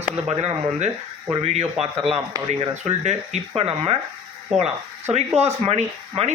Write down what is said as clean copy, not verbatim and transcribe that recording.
வந்து பார்த்தீங்கன்னா நம்ம வந்து ஒரு வீடியோ பார்த்துடலாம் அப்படிங்கிறத சொல்லிட்டு இப்போ நம்ம போகலாம். So Bigg Boss மணி.